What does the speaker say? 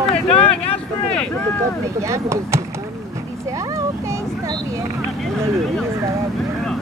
Me llamo. Dice, ah, ok, está bien. Estaba bien.